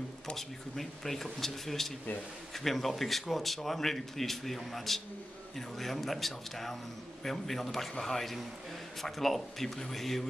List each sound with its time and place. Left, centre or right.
0.4 s speech: centre